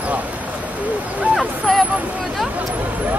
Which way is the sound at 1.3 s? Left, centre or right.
Centre.